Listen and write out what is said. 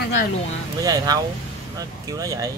Cái luôn à. Nó dày thâu, nó kêu nó vậy.